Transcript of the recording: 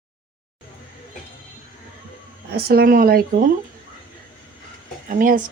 আসসালামু আলাইকুম। আমি আজ।